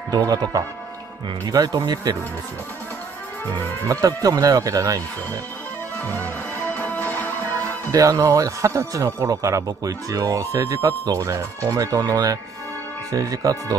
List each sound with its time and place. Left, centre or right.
0.3 s speech: right
1.4 s speech: right
3.9 s speech: right
5.9 s music: left
7.9 s speech: right
11.2 s speech: right
11.7 s speech: right